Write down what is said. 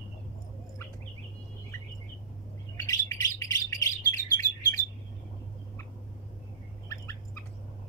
(no speech)